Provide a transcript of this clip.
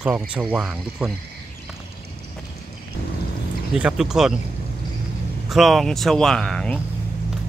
คลองฉวางทุกคน นี่ครับทุกคน คลองฉวาง